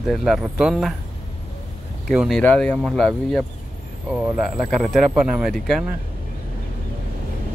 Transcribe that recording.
De la rotonda que unirá, digamos, la vía o la carretera Panamericana.